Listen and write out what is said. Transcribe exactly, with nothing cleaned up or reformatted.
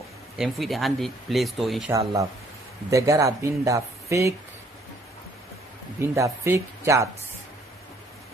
En fu ɗen andi Play Store inchallah. De gara binda fake binda fake chat.